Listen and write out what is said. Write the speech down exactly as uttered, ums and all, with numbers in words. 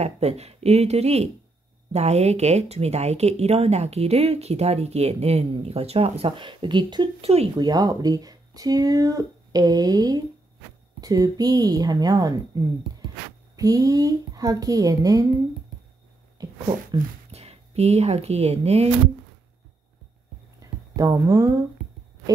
Happen. 일들이 나에게, to me, 나에게 일어나기를 기다리기에는 이거죠. 그래서 여기 too to이고요. 우리 to A to B 하면 음, B 하기에는 에코 음, B 하기에는 너무.